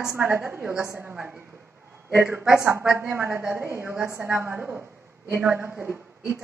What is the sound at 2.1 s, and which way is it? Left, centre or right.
A woman's voice, right.